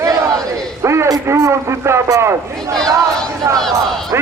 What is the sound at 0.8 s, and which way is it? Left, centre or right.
A man's voice, right.